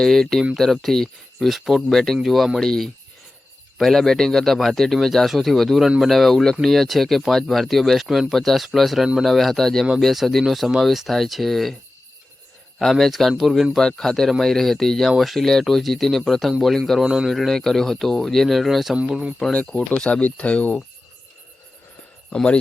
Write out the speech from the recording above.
એ team તરફથી વિસ્ફોટક batting જોવા મળી. પહેલા બેટિંગ કરતા ભારતીય ટીમે 400થી વધુ રન બનાવ્યા. ઉલ્લેખનીય છે કે પાંચ ભારતીય બેટ્સમેને 50+ રન બનાવ્યા હતા, જેમાં બે સદીનો સમાવેશ થાય છે. આ match Kanpur green park ખાતે રમાઈ રહી હતી, જ્યાં ઓસ્ટ્રેલિયાએ ટોસ જીતીને પ્રથમ બોલિંગ કરવાનો નિર્ણય કર્યો હતો, જે નિર્ણય સંપૂર્ણપણે ખોટો સાબિત થયો. અમારી.